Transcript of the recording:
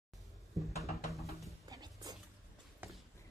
Damn it.